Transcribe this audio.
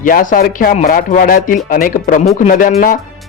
यासारख्या मराठवाड्यातील अनेक प्रमुख नद्यांना.